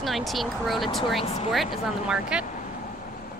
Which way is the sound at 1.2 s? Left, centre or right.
Left.